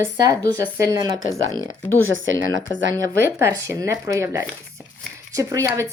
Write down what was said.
Несе дуже сильне наказання. Дуже сильне наказання. Ви перші не проявляєтеся. Чи проявиться?